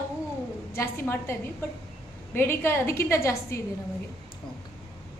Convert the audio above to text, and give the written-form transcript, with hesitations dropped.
ನಾವು ಜಾಸ್ತಿ ಮಾಡ್ತಾ ಇದ್ವಿ, ಬಟ್ ಬೇಡಿಕೆ ಅದಕ್ಕಿಂತ ಜಾಸ್ತಿ ಇದೆ ನಮಗೆ. ಓಕೆ.